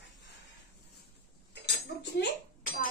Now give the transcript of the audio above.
Bu kimin?